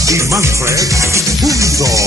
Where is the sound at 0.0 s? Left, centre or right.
Right.